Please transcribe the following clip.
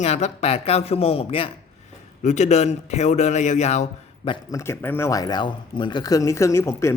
งานสัก8-9 ชั่วโมงแบบเนี้ย หรือจะเดิน trail เดินอะไรยาวๆ แบตมันเก็บไม่ไหวแล้ว เหมือนกับเครื่องนี้เครื่องนี้ผมเปลี่ยน